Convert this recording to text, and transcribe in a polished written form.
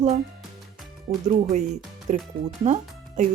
У другої трикутна, а й